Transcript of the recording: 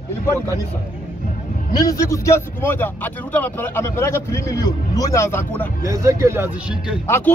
Ilikuwa ni kanisa. Mimi sikusikia siku moja ati Ruto amepeleka 3 million Luo Nyanza, hakuna. Ezekiel azishike. Hakuna.